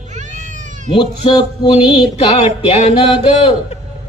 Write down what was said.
मुचकुनी काट्यान ग.